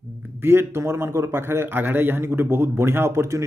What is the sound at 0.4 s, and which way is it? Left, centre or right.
Speech, right.